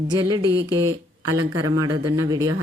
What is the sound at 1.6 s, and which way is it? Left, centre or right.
Speech, centre.